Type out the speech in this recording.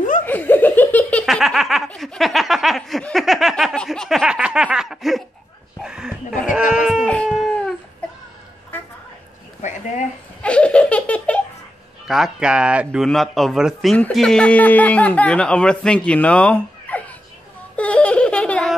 Udah pakai kapas tuh. Capek deh. Kakak, do not overthinking. Do not overthink, you know.